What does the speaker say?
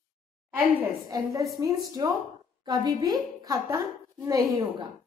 Endless. Endless means जो कभी भी खत्म नहीं होगा।